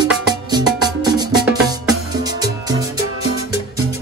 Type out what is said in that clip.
(no speech)